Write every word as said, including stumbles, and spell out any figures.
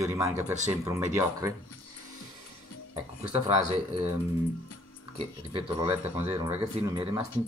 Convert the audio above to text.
Rimanga per sempre un mediocre? Ecco, questa frase, ehm, che ripeto l'ho letta quando ero un ragazzino, mi è rimasta.